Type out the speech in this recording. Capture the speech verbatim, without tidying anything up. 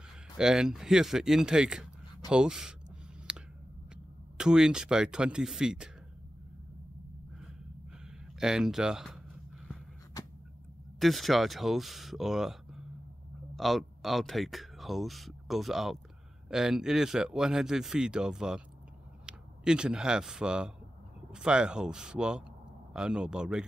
And here's the intake hose, two inch by twenty feet. And, uh, discharge hose or out outtake hose goes out, and it is at one hundred feet of, uh, inch and a half, uh, fire hose. Well, I don't know about regular.